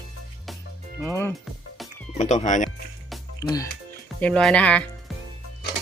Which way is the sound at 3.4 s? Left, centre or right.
Centre.